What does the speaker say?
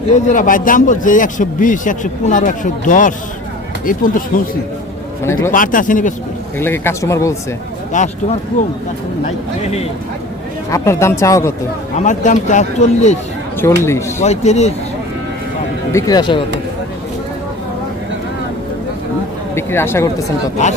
এই জোড়া ভাই দাম বলছে 120, 115, 110 এই পর্যন্ত শুনছি। মানে পারতে আসেনি বেশ। এগুলো কি কাস্টমার বলছে? কাস্টমার কম, কাস্টমার নাই। আপনার দাম চাওয়া কত? আমার দাম 40। 40। 35। বিক্রির আশা কত? বিক্রির আশা করতেছেন কত?